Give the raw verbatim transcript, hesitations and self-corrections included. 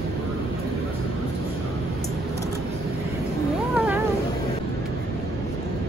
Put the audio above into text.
Yeah.